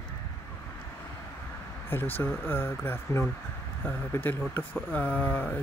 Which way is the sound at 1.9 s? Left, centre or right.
Left.